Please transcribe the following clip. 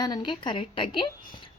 ನನಗೆ ಕರೆಕ್ಟಾಗಿ.